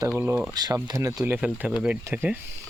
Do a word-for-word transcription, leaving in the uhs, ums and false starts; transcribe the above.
পাতাগুলো সাবধানে তুলে ফেলতে হবে বেড থেকে।